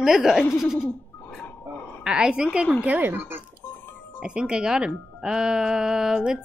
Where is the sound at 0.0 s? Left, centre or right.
Centre.